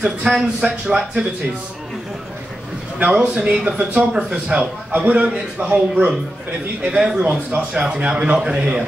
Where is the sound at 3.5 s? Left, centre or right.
Centre.